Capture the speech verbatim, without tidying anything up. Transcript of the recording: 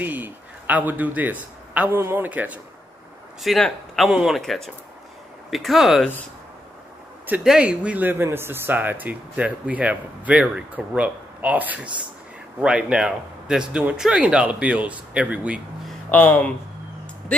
I would do this. I wouldn't want to catch him. See that? I wouldn't want to catch him. Because today we live in a society that we have a very corrupt office right now that's doing trillion dollar bills every week. Um,